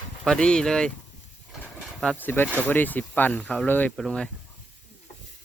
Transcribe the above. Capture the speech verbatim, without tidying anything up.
พอดีเลย ปั๊บสิเบิดก็พอดีสิปั่นเขาเลยปะลุงเอ้ย